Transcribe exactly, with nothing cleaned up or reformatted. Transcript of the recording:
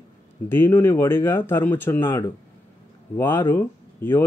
దీనుని వడిగా తరుముచున్నాడు. వారు యో.